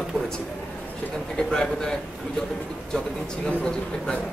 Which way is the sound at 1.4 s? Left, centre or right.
Centre.